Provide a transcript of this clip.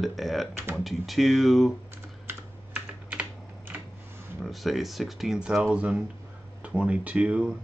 At 22. I'm going to say 16,022.